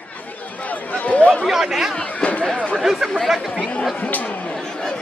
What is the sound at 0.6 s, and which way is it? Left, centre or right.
Chatter, left.